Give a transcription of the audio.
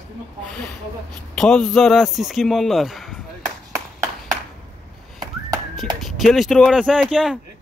Toza rossiyskiy mollar. Kelishtirib yuborasan aka?